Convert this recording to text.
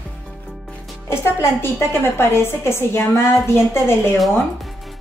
Esta plantita que me parece que se llama diente de león.